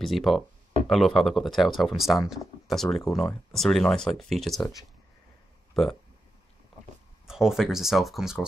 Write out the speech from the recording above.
Pop. I love how they've got the tail to help him stand. That's a really cool noise. That's a really nice like feature touch. But the whole figure itself comes across.